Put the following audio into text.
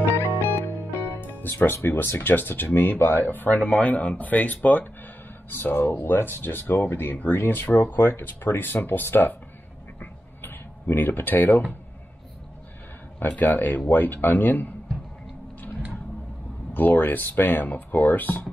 This recipe was suggested to me by a friend of mine on Facebook. So let's just go over the ingredients real quick. It's pretty simple stuff. We need a potato. I've got a white onion. Glorious Spam, of course.